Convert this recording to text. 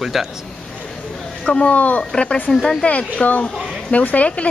Dificultades. Como representante de ETCOM, me gustaría que les